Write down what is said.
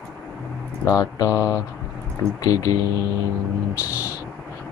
Data, 2K games.